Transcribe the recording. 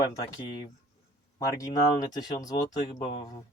Taki marginalny 1000 zł, bo